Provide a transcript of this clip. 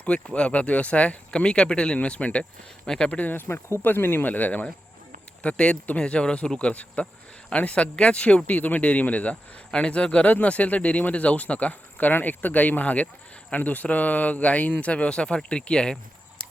Quick व्यवसाय, कमी capital investment आहे, म्हणजे कॅपिटल इन्व्हेस्टमेंट खूपच मिनिमल आहे त्याच्यामध्ये. तर ते तुम्ही ह्याच्याबरोबर सुरू करू शकता. आणि सगळ्यात शेवटी तुम्ही डेअरीमध्ये जा आणि जर गरज नसेल तर डेअरीमध्ये जाऊच नका, कारण एक तर गाई महाग आहेत आणि दुसरं गायींचा व्यवसाय फार ट्रिकी आहे.